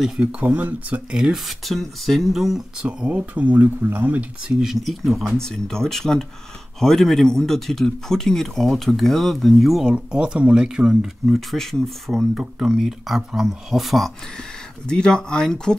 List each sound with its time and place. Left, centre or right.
0.4 s speech: right
1.1 s speech: centre
1.6 s speech: centre
3.1 s speech: right
4.5 s speech: centre
5.4 s speech: centre
9.9 s speech: centre
11.3 s speech: centre
12.4 s speech: centre
14.9 s speech: centre